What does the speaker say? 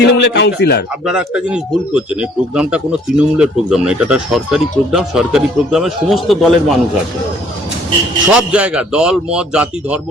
তৃণমূলের কাউন্সিলর। আপনারা একটা জিনিস ভুল করছেন, এই প্রোগ্রামটা কোনো তৃণমূলের প্রোগ্রাম না, এটা একটা সরকারি প্রোগ্রাম। সরকারি প্রোগ্রামে সমস্ত দলের মানুষ আছে, সব জায়গা, দল মত জাতি ধর্ম।